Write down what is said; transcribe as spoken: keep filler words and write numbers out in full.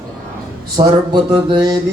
সর্বত দেবী।